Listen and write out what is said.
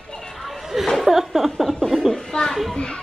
Bye.